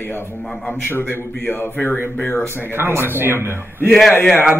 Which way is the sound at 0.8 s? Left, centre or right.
Left.